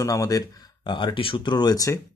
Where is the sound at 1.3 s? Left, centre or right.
Left.